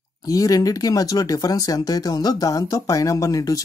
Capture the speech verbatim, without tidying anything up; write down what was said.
ఈ రెండింటికి మధ్యలో డిఫరెన్స్ ఎంత అయితే ఉందో దాంతో పై నెంబర్ని ఇంటూ.